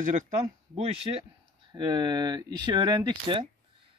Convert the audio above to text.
Bu işi öğrendikçe.